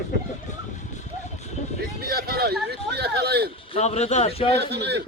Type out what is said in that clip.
Ritmi yakalayın, ritmi yakalayın. Kavradı. Ritmi yakalayın.